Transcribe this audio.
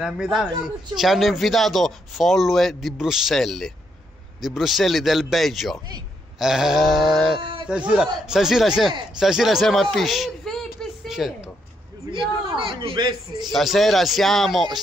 Ci hanno invitato follower di Bruxelles, di Bruxelles del Belgio. Stasera siamo a pisci. Certo. Stasera siamo.